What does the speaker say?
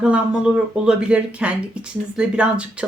Dalgalanmalar olabilir. Kendi içinizle birazcık